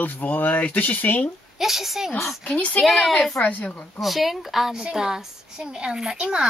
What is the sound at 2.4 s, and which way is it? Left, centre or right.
Speech, left.